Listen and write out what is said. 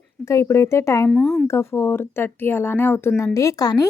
ఇంకా ఇప్పుడైతే టైము ఇంకా 4:30 అలానే అవుతుందండి. కానీ.